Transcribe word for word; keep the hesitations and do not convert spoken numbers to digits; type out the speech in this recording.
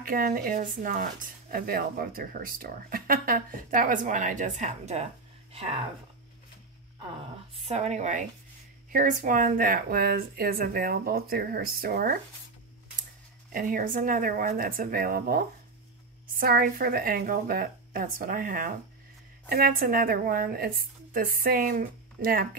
Napkin is not available through her store. That was one I just happened to have. Uh, so anyway, here's one that was is available through her store. And here's another one that's available. Sorry for the angle, but that's what I have. And that's another one. It's the same napkin.